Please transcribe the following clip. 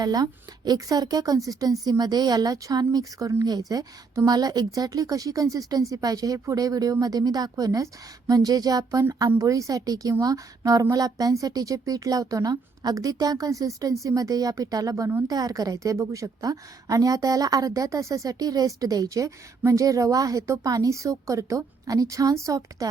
याला एकसारख्या कन्सिस्टन्सीमध्ये याला छान मिक्स करून घ्यायचं आहे. तुम्हाला एक्झॅक्टली कशी कन्सिस्टन्सी पाहिजे हे पुढे व्हिडिओमध्ये मी दाखवेनच. म्हणजे जे आपण आंबोळीसाठी किंवा नॉर्मल आप्यांसाठी जे पीठ लावतो ना, अगदी त्या कन्सिस्टन्सीमध्ये या पिठाला बनवून तयार करायचं आहे, बघू शकता. आणि आता याला अर्ध्या तासासाठी रेस्ट द्यायचे, म्हणजे रवा आहे तो पाणी सोक करतो आणि छान सॉफ्ट तयार.